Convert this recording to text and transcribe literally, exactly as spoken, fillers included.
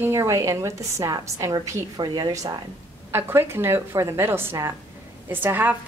Your way in with the snaps and repeat for the other side. A quick note for the middle snap is to have